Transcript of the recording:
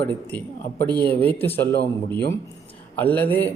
அப்படியே வைத்து சொல்லவும் முடியும். அல்லது.